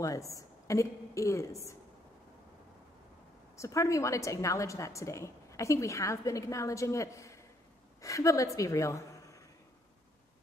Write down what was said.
Was, and it is. So part of me wanted to acknowledge that today. I think we have been acknowledging it, but let's be real.